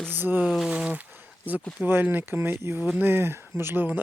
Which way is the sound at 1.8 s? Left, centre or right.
Right.